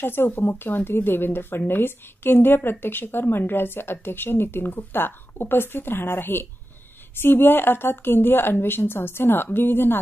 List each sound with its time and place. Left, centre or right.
0.0 s a woman's voice: left